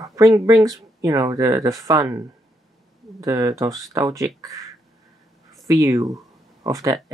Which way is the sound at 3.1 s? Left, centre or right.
Centre.